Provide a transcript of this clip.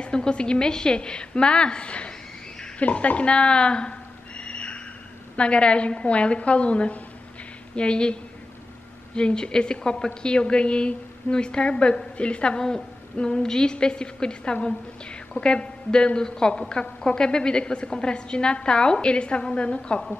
Não consegui mexer. Mas o Felipe tá aqui na garagem com ela e com a Luna. E aí, gente, esse copo aqui eu ganhei no Starbucks. Eles estavam, num dia específico, eles estavam dando copo. Qualquer bebida que você comprasse de Natal, eles estavam dando copo.